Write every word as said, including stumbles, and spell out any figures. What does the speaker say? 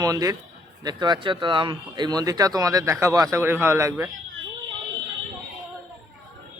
মন্দির দেখতে পাচ্ছ। তো এই মন্দিরটা তোমাদের দেখাবো, আশা করি ভালো লাগবে।